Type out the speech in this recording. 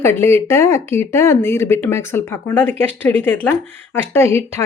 ಕಡಲೆ ಹಿಟ್ಟು, ಅಕ್ಕಿ ಹಿಟ್ಟು, ನೀರು ಬಿಟ್ಟ ಮ್ಯಾಗ ಸ್ವಲ್ಪ ಹಾಕೊಂಡು ಅದಕ್ಕೆ ಎಷ್ಟು ಹಿಡಿತೈತಲ್ಲ ಅಷ್ಟು ಹಿಟ್ಟು.